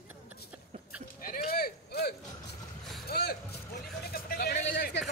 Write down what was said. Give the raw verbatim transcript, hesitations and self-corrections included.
अरे ओए, ओए, ओए, कपड़े ले जा इसके।